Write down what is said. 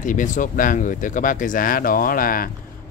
Thì bên shop đang gửi tới các bác cái giá đó là